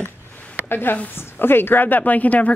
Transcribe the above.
A ghost. Okay, grab that blanket down for